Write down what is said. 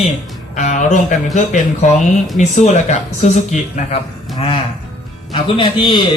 ร่วมกันก็คือเป็นของมิซูและกับซูซูกินะครับ คุณแม่ที่